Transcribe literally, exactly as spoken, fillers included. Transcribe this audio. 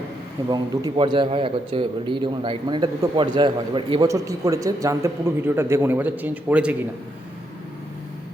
এবং দুটি পর্যায়ে হয়, এক হচ্ছে রিড এবং রাইট, মানে এটা দুটো পর্যায়ে হয়। এবার এবছর কী করেছে জানতে পুরো ভিডিওটা দেখুন, এবছর চেঞ্জ করেছে কি না।